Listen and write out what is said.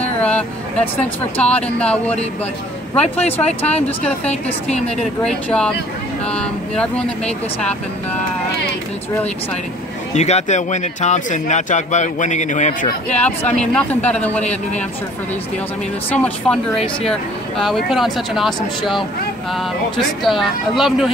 That stinks for Todd and Woody, but right place, right time. Just got to thank this team. They did a great job. You know, everyone that made this happen, it's really exciting. You got that win at Thompson. Now talk about winning in New Hampshire. Yeah, I mean, nothing better than winning at New Hampshire for these deals. I mean, there's so much fun to race here. We put on such an awesome show. I love New